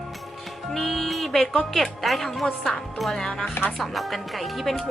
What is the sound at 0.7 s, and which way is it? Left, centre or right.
A woman's voice, centre.